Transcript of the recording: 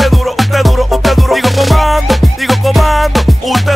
Duro, usted duro, usted duro. Digo comando, usted.